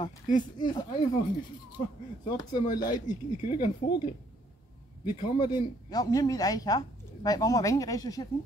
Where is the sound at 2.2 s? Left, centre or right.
Centre.